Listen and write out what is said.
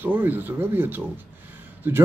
Stories that the Rebbe had told. The